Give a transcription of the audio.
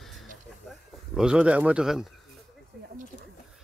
Los wat die ouma toe gaan.